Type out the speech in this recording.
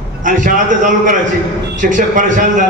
आणि शाळा तर चालू करायची, शिक्षक परेशान झाले.